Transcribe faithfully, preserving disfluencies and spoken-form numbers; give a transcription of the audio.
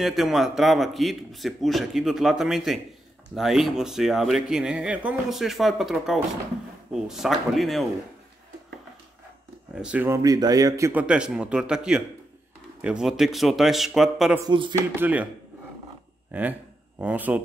Tem uma trava aqui, você puxa aqui, do outro lado também tem. Daí você abre aqui, né? É como vocês fazem para trocar o, o saco ali, né? O... Aí vocês vão abrir. Daí o que acontece? O motor tá aqui, ó. Eu vou ter que soltar esses quatro parafusos Phillips ali, ó. É, vamos soltar.